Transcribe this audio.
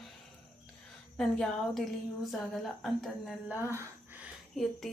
ನನಗೆ ಯಾವ್ದು ಇಲ್ಲಿ ಯೂಸ್ ಆಗಲ್ಲ ಅಂಥದನ್ನೆಲ್ಲ ಎತ್ತಿ.